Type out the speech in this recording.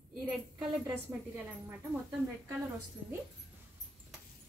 ఈ red colour dress material అనమాట. మొత్తం రెడ్ కలర్ వస్తుంది.